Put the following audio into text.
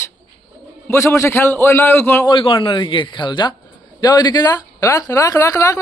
বসে বসে খেল, ওই নয় ওই কর্নারে গিয়ে খেল, যা যা ওইদিকে যা, রাখ রাখ রাখ রাখ।